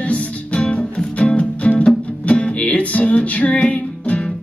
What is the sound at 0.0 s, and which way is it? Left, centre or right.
Music, left.